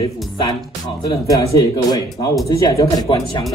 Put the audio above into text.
府3，好，真的很非常谢谢各位。然后我接下来就要开始关枪了。